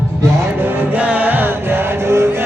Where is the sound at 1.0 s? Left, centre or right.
Right.